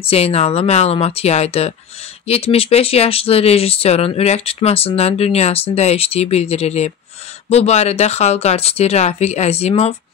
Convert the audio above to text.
Zeynallı məlumat yaydı. 75 yaşlı rejissorun ürək tutmasından dünyasını dəyişdiyi bildirilib. Bu barədə xalq artisti Rafiq Əzimov.